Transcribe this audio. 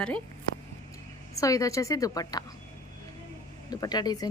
So ఇది వచ్చేసి dupatta. Dupatta design.